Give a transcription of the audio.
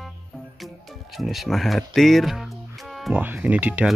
Jenis Mahathir. Wah, ini di dalam.